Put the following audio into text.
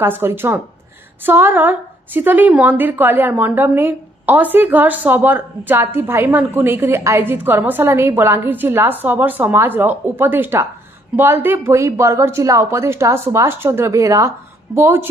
ପ୍ରକାଶ କରିଛନ୍। ସହରର ଶୀତଲି ମନ୍ଦିର କଲ୍ୟାଣ ମଣ୍ଡପନେ 80 ଘର ଶବର ଜାତି ଭାଇମାନଙ୍କୁ ନେଇକରି ଆୟୋଜିତ କର୍ମଶାଳା ନେଇ ବଲାଙ୍ଗୀର ଜିଲ୍ଲା ଶବର ସମାଜର ଉପଦେଷ୍ଟା ବଲଦେବ ଭୋଇ, ବରଗଡ଼ ଜିଲ୍ଲା ଉପଦେଷ୍ଟା ସୁଭାଷ ଚନ୍ଦ୍ର ବେହେରା, ବୌଦ୍ଧ।